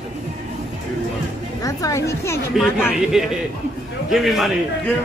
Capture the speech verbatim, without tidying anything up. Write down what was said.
That's all right. He can't get my back. Give me money. Give me money.